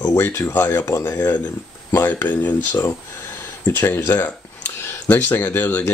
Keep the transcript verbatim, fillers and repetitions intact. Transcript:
way too high up on the head, in my opinion, so we changed that. Next thing I did was I